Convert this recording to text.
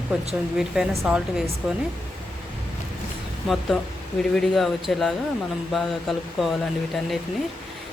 కొంచెం వీటిపైన సాల్ట్ వేసుకొని మొత్తం విడివిడిగా వచ్చేలాగా మనం బాగా కలుపుకోవాలండి వీటన్నిటిని.